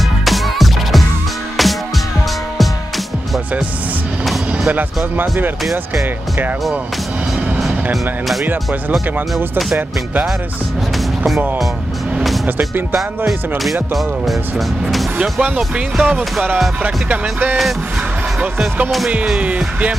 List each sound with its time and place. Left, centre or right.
0.2 s music: centre
4.6 s speech: right
7.6 s speech: centre
12.4 s speech: right
16.0 s music: right
16.8 s speech: right
19.4 s music: right